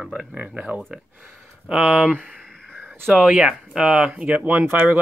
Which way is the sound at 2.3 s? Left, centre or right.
Centre.